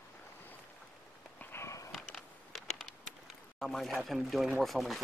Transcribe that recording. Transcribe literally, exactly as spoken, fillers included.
I might have him doing more filming.